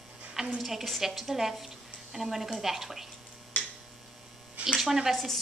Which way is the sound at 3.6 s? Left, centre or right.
Left.